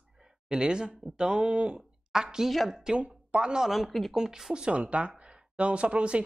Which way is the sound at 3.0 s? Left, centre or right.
Right.